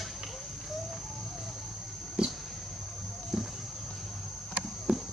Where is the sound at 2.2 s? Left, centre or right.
Right.